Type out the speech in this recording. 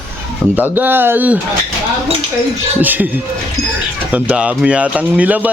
Ang tagal. Ang dami yatang nilabas.